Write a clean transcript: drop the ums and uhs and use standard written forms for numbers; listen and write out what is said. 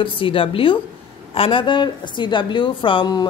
CW, another CW from